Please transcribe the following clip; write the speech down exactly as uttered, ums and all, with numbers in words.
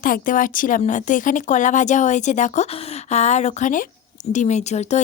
থাকতে পারছিলাম না। তো এখানে কলা ভাজা হয়েছে দেখো, আর ওখানে ডিমের ঝোল। তো।